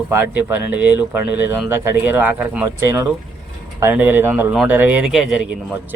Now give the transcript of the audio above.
Party 12,000, 12,500 దాకా అడిగారు. ఆఖరికి మచ్చు అయినాడు 12,500, 125కే జరిగింది మచ్చు.